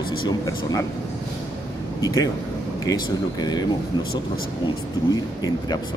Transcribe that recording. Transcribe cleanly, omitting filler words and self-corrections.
Posición personal, y creo que eso es lo que debemos nosotros construir entre